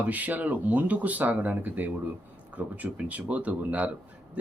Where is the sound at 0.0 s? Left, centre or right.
Centre.